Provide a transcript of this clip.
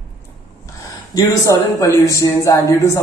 Due to certain pollutions and due to some